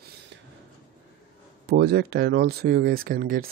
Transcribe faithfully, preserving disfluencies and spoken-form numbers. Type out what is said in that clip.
project, and also you guys can get